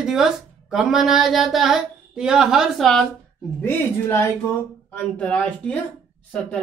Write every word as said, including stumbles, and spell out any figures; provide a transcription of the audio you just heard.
दिवस कब मनाया जाता है? तो यह हर साल बीस जुलाई को अंतर्राष्ट्रीय शतरंज।